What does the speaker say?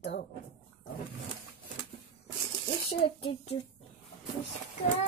You should subscribe.